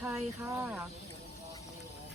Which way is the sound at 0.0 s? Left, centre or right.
Centre.